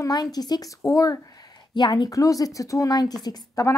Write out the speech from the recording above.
96 or يعني closest to 96. طب أنا.